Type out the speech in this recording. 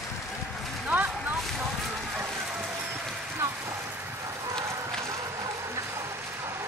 No, no, no, no. No.